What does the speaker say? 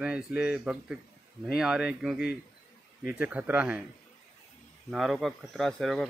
रहे हैं, इसलिए भक्त नहीं आ रहे हैं क्योंकि नीचे खतरा है, नारों का खतरा, शेरों का।